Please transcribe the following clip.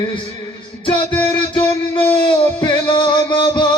যাদের জন্য পেলাম আবার।